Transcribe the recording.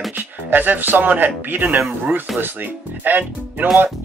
As if someone had beaten him ruthlessly. And you know what?